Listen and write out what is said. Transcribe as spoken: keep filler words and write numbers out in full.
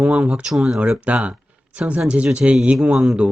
공항 확충은 어렵다. 성산 제주 제이 공항도.